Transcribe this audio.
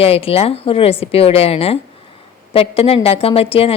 ആയിട്ടുള്ള ഒരു റെസിപ്പിയോടെയാണ്. പെട്ടെന്ന് ഉണ്ടാക്കാൻ പറ്റിയ.